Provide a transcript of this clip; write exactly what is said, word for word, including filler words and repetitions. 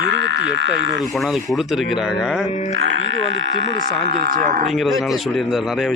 இருபத்தி எட்டு ஐநூறு கொண்டாந்து கொடுத்துருக்குறாங்க. இது வந்து திமிரு சாஞ்சிருச்சு அப்படிங்கிறதுனால சொல்லியிருந்தார். நிறைய.